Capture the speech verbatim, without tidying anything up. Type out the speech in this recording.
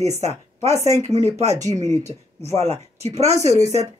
De ça. Pas cinq minutes, pas dix minutes. Voilà. Tu prends ces recettes.